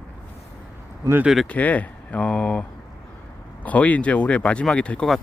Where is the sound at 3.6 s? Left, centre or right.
Centre.